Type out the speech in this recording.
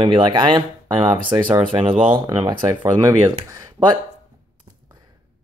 Movie like I am. I'm obviously a Star Wars fan as well, and I'm excited for the movie as well. But